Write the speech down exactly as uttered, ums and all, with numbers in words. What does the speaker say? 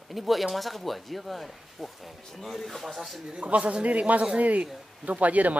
Ini buat yang masak Bu Haji apa? Wah, sendiri ke pasar sendiri. Ke pasar sendiri, masak sendiri. Untung Pak Haji ada.